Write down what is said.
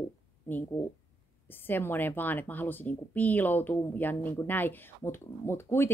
Niinku semmoinen vaan, että mä halusin niinku piiloutua ja niinku näin, mut kuitenkin.